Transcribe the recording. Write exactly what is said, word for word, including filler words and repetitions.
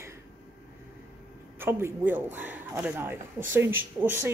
Probably will. I don't know. We'll soon we'll see.